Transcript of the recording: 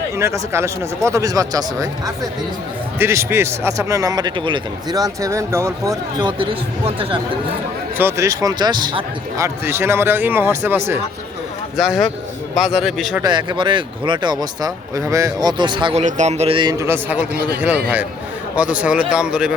এনার কাছে কালেকশন আছে, কত পিস বাচ্চা আছে ভাই? আছে 30 পিস। 30 পিস। আচ্ছা, আপনার নাম্বার একটু বলে দেন। 01744345038। 34 50 38। 38। এ নাম্বারে ইমো হোয়াটসঅ্যাপ আছে। যাই হোক, বাজারের বিষয়টা একেবারে ঘোলাটে অবস্থা। ওইভাবে অত ছাগলের দাম দরে, ইন টোটাল ছাগল কিন্তু হেলাল ভাইয়ের অত ছাগলের দাম দরে।